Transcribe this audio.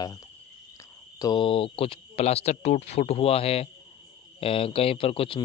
तो कुछ प्लास्टर टूट फूट हुआ है, कहीं पर कुछ।